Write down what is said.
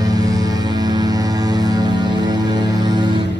(no speech)